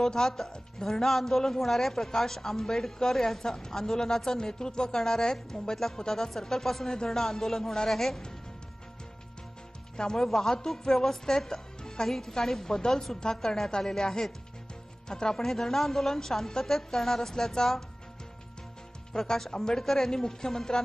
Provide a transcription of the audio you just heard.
विरोधात धरणं आंदोलन होणार आहे. प्रकाश आंबेडकर यांचं आंदोलनाचं नेतृत्व करणार आहेत. मुंबईतल्या खोदादाद सर्कलपासून हे धरणं आंदोलन होणार आहे. त्यामुळे वाहतूक व्यवस्थेत काही ठिकाणी बदल सुद्धा करण्यात आलेले आहेत. मात्र आपण हे धरणं आंदोलन शांततेत करणार असल्याचा प्रकाश आंबेडकर यांनी मुख्यमंत्र्यांना.